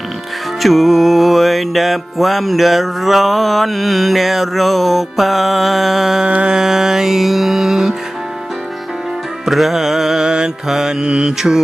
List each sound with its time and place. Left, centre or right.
0.6 s music: centre
6.2 s mantra: right
6.6 s mantra: centre
9.5 s mantra: centre